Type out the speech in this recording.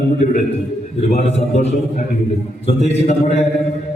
ഇവിടെ എത്തി. ഒരുപാട് സന്തോഷം. പ്രത്യേകിച്ച് നമ്മുടെ